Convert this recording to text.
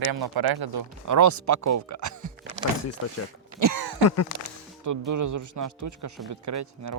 Приємного перегляду. Розпаковка. Таксиста чек. Тут дуже зручна штучка, щоб відкрити, не.